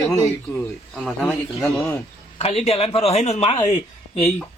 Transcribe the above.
কই আমার জামাই কি জানো? খালি ডেলান ফারো হেন মা এই।